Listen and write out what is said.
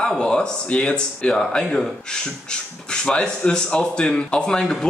Wars, die jetzt ja eingeschweißt ist auf meinen Geburtstag.